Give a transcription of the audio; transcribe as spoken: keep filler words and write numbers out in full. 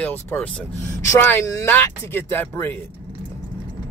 Salesperson, trying not to get that bread.